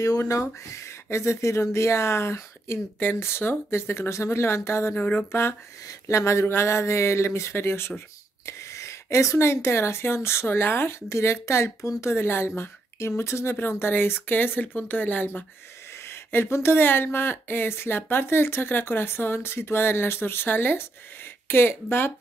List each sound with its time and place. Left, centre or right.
0.2 s speech: left
4.9 s speech: left
5.3 s speech: left
5.9 s speech: left
8.5 s speech: left
16.0 s speech: left